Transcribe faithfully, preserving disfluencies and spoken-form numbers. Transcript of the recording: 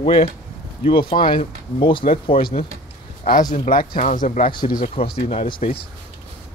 Where you will find most lead poisoning, as in black towns and black cities across the United States.